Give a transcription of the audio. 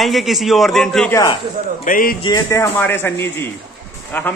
आएंगे किसी और दिन, ठीक है भाई। ये थे हमारे सन्नी जी। हम।